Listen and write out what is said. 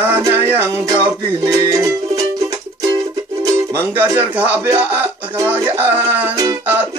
Mana yang kau pilih? Mengajar kebahagiaan.